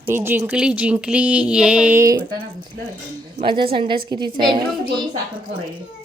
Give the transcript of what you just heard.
मी जिंकली, जिंकली ये. माझा संडास कितीचा आहे?